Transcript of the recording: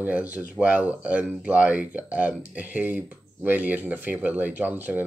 Us as well, and like he really isn't a favourite Lee Johnson.